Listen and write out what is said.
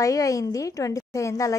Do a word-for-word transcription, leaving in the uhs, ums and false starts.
Five అయింది, twenty five అయింది. అలాగే.